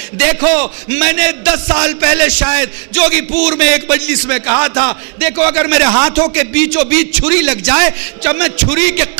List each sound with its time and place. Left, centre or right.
0.2 s a man's voice: right